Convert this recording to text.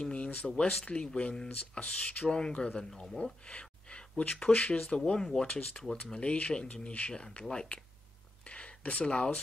Means the westerly winds are stronger than normal, which pushes the warm waters towards Malaysia, Indonesia, and the like. This allows